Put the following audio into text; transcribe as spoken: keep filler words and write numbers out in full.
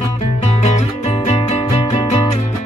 (no speech)